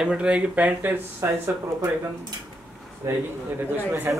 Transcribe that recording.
Metre रहेगी, pant size सब proper एकदम रहेगी। ये देखो इसमें हैंड।